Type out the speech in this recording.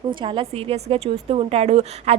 చాలా సీరియస్గా చూస్తూ ఉంటాడు.